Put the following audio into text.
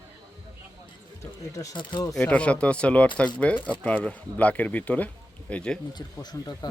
তো এটার সাথেও সাথেও সালোয়ার থাকবে আপনার ব্ল্যাকের ভিতরে, এই যে নিচের পোর্শনটা।